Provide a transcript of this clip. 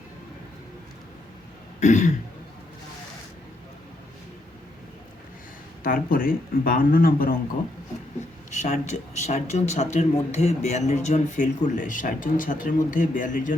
তারপরে 52 নম্বর অঙ্ক, 60 জন ছাত্রের মধ্যে 42 জন ফেল করলে, 60 জন ছাত্রের মধ্যে 42 জন।